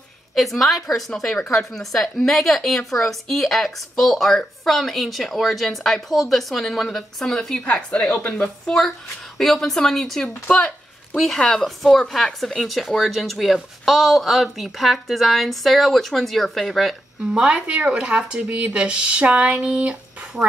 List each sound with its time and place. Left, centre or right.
0.3 s a woman's voice: centre
7.6 s a woman's voice: left
9.4 s a woman's voice: centre
17.2 s speech: centre
19.8 s a sound: centre